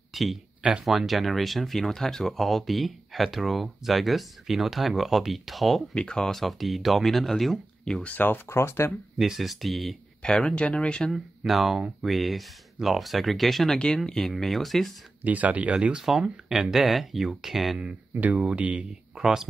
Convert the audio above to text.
T. F1 generation phenotypes will all be heterozygous. Phenotype will all be tall because of the dominant allele. You self-cross them. This is the parent generation. Now with law of segregation again in meiosis, these are the alleles formed, and there you can do the cross.